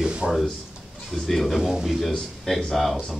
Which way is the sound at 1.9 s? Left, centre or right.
Centre.